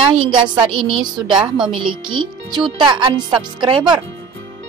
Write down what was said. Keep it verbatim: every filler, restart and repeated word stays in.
Hingga saat ini sudah memiliki jutaan subscriber.